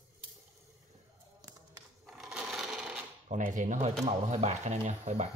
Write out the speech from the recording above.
Con này thì nó hơi cái màu nó hơi bạc anh em nha, hơi bạc.